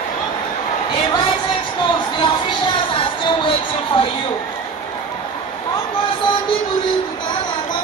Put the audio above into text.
Inviting schools, the officials are still waiting for you. Ọkwa ọsọ ndị buru ibu ka a na-agba.